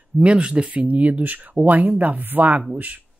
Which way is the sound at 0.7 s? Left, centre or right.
Right.